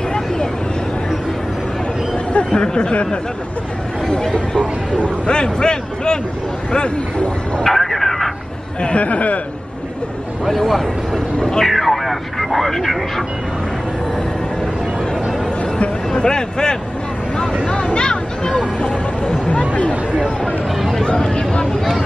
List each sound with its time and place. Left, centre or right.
2.3 s chatter: left
4.3 s speech: left
7.6 s vehicle: centre
8.8 s speech: left
11.6 s vehicle: centre
16.2 s speech: left
17.4 s speech: left
19.9 s speech: right
21.0 s speech: left